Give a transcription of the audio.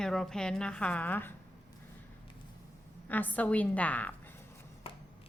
Hierophant นะคะ อัศวินดาบ